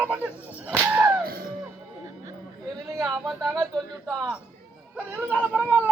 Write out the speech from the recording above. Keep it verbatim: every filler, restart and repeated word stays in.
தெரியலங்க, அவன் தாங்க சொல்லிவிட்டான். சரி, இருந்தாலும் பரவாயில்ல.